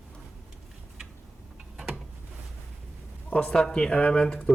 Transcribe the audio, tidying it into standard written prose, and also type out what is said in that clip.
Ostatni element, który